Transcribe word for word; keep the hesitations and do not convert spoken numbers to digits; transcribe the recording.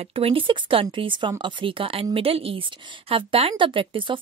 twenty-six countries from Africa and Middle East have banned the practice of